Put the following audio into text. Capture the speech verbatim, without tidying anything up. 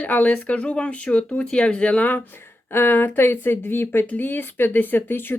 Але скажу вам, що тут я взяла тридцять дві петлі з п'ятдесяти чотирьох.